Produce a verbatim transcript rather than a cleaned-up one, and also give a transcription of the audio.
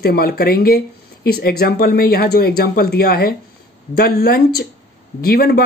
इस्तेमाल करेंगे। इस एग्जाम्पल में यहाँ जो एग्जाम्पल दिया है, the lunch given by.